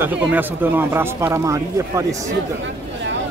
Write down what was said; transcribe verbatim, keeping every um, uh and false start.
Eu começo dando um abraço para Maria Aparecida.